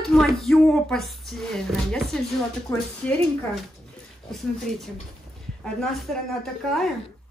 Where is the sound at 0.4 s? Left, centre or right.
Centre.